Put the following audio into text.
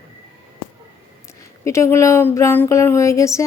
পিঠাগুলো brown colour হয়ে গেছে।